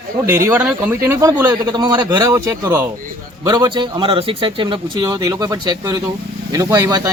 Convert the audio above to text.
હું ડેરીવાળાની કમિટીને પણ બોલાવ્યો હતો કે તમે મારા ઘરે આવો, ચેક કરો આવો, બરોબર છે. અમારા રસિક સાહેબ છે, એમને પૂછી જવો તો એ લોકોએ પણ ચેક કર્યું હતું. એ લોકો આવ્યા હતા.